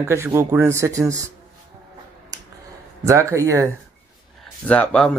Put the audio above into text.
Ka shigo gurin settings, za ka iya zaɓa.